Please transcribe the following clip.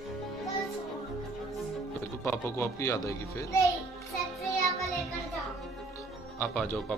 कल सोऊंगा। तो पापा को आपकी याद आएगी फिर। नहीं, सबसे यहाँ लेकर जाओ। आप आ जाओ पापा।